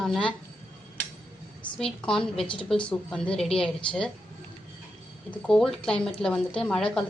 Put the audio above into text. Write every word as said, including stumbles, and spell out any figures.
Sweet corn vegetable soup வந்து ready ஆயிடுச்சு. இது கோல்ட் கிளைமேட்டில் வந்துட்டு மழை காலத்தில்.